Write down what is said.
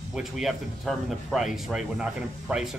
Which we have to determine the price, right? We're not going to price it.